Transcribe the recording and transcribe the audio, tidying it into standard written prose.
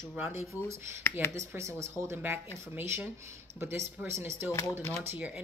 Rendezvous. Yeah, this person was holding back information, but this person is still holding on to your